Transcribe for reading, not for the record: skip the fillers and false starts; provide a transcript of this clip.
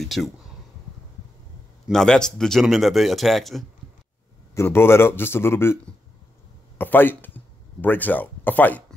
Now that's the gentleman that they attacked. Gonna blow that up just a little bit. A fight breaks out. A fight.